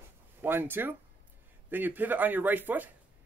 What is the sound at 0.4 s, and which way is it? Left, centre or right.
Speech, centre.